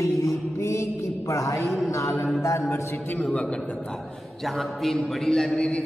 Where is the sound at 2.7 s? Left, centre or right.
Left.